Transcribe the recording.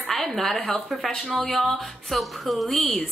I am not a health professional, y'all, so please